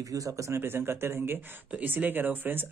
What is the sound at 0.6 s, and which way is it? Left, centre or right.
Speech, right.